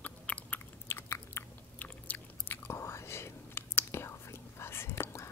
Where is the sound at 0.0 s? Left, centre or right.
Left.